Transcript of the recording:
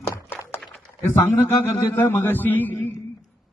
हे सांगणं का गरजेचं आहे? मगाशी.